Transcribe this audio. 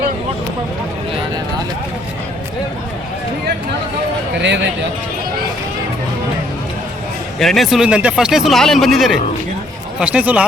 ಎರಡನೇ ಸೂಲಿಂದಂತೆ. ಫಸ್ಟ್ನೇ ಸೂಲು ಹಾಲು ಏನು ಬಂದಿದೆ ರೀ? ಫಸ್ಟ್ನೇ ಸೂಲು.